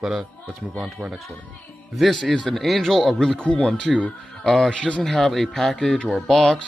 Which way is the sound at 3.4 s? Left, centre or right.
Left.